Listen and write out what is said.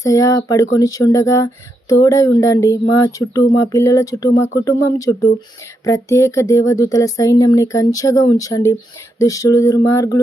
పడుకొని చుండగా తోడై ఉండండి. మా చుట్టూ, మా పిల్లల చుట్టూ, మా కుటుంబం చుట్టూ ప్రత్యేక దేవదూతల సైన్యంని కంచెగా ఉంచండి. దుష్టులు, దుర్మార్గులు.